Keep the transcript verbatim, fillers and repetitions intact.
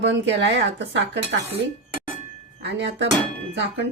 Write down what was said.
बंद केला आहे. आता साखर टाकली आणि आता झाकण.